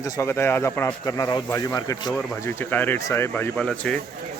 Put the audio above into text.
स्वागत आहे. आज आपण करणार आहोत भाजी मार्केट कवर. भाजीचे काय रेट्स आहे, भाजीपालाचे.